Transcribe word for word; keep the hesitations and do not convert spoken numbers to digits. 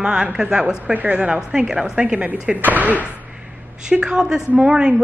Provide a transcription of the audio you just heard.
Mind because that was quicker than I was thinking. I was thinking maybe two to three weeks. She called this morning.